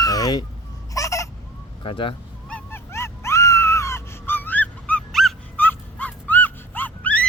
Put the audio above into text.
에이, 가자.